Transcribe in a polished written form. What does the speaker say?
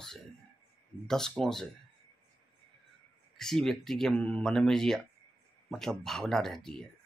से, दशकों से किसी व्यक्ति के मन में ये मतलब भावना रहती है।